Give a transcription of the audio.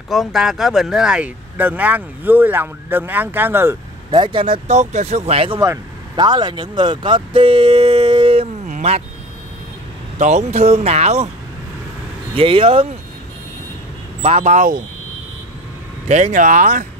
Con ta có bệnh thế này, đừng ăn, vui lòng đừng ăn cá ngừ để cho nó tốt cho sức khỏe của mình. Đó là những người có tim mạch, tổn thương não, dị ứng, bà bầu, trẻ nhỏ.